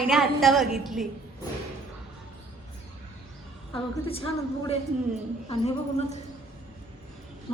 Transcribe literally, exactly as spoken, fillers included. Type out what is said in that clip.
आत्ता बघितली. अगं, किती छान आहेत बुगडे. हम्म. आणि हे बघू ना.